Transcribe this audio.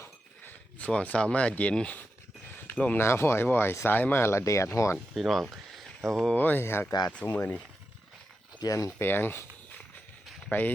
ช่วงเช้ามาเย็น ลมหนาวว่อยๆ สายมาละแดดฮ้อนพี่น้อง โอ้ย อากาศซุมื้อนี้เปลี่ยนแปลงไป